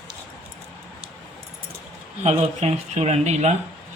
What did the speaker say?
Hello friends, చూడండి ఇలా.